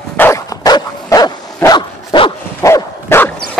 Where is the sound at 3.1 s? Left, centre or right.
Left.